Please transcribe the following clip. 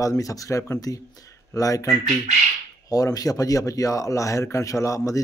لازمی سبسکرائب کنتی، لائک کنتی اور ہمشی اپجی اپجی اللہ خیر کن انشاءاللہ مزید۔